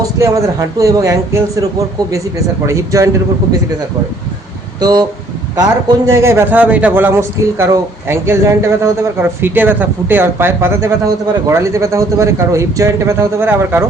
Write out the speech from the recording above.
Mostly আমাদের হাঁটু এবং অ্যাঙ্কেলসের উপর খুব বেশি প্রেশার পড়ে, হিপ জয়েন্টের উপর খুব বেশি প্রেশার পড়ে। তো কার কোন জায়গায় ব্যথা হবে এটা বলা মুশকিল। কারো অ্যাঙ্কেল জয়েন্টে ব্যথা হতে পারে, কারো ফিটে ব্যথা, ফুটে আর পায়ের পাতাতে ব্যথা হতে পারে, গোড়ালিতে ব্যথা হতে পারে, কারো হিপ জয়েন্টে ব্যথা হতে পারে, আবার কারো।